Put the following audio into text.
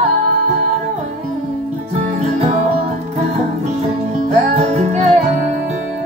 Away to the North Country, where he gave.